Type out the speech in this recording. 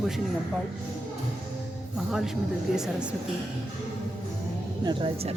Bhushani Ambal, Mahalakshmi Durgai Saraswati Natarajar.